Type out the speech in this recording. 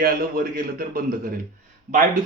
आलं, वर गेलं तर बंद करेल. बाय.